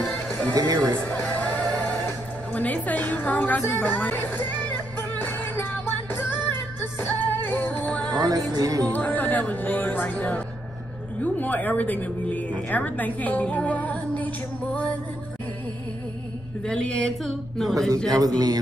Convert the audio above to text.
You can hear it. When they say you wrong, I just don't like. All that's Leanne. I thought that was Jade right there. You want everything to be Leanne. Everything can't be Leanne. Is that Leanne too? No, that's That was Leanne.